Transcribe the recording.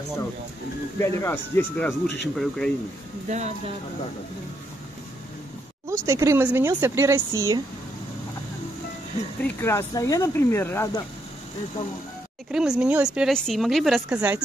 Стал в 5 раз, 10 раз лучше, чем при Украине. Да. Вот так вот. Алушта и Крым изменился при России. Прекрасно. Я, например, рада этому. Крым изменилась при России. Могли бы рассказать?